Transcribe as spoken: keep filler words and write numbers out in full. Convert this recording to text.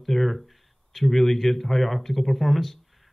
there to really get high optical performance.